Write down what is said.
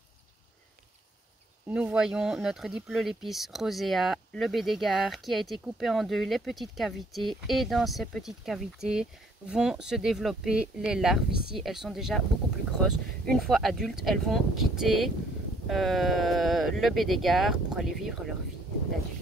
Nous voyons notre Diplolepis rosea, le bédégar qui a été coupé en deux, les petites cavités, et dans ces petites cavités vont se développer les larves. Ici, elles sont déjà beaucoup plus grosses. Une fois adultes, elles vont quitter le bédégar pour aller vivre leur vie d'adulte.